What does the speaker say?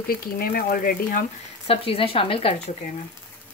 क्योंकि कीमे में ऑलरेडी हम सब चीज़ें शामिल कर चुके हैं।